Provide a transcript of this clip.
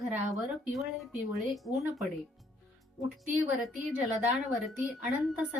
घरावर पिवळे पिवळे ऊन पडे. उठती वरती जलदान वरती अनंत.